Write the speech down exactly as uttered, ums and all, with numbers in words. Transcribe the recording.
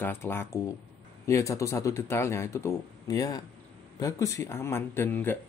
Setelah aku lihat satu-satu detailnya itu tuh ya bagus sih, aman dan nggak.